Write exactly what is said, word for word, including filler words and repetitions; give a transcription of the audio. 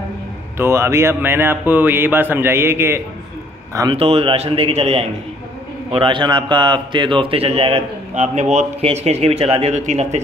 तो अभी अब मैंने आपको यही बात समझाई है कि हम तो राशन दे के चले जाएंगे और राशन आपका हफ्ते दो हफ्ते चल जाएगा। आपने बहुत खींच खींच के भी चला दिया तो तीन हफ्ते।